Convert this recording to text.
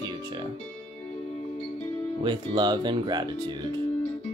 Future. With love and gratitude.